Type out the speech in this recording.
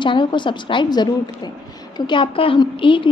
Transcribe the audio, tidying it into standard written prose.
Channel को subscribe ज़रूर करें, क्योंकि आपका हम एक।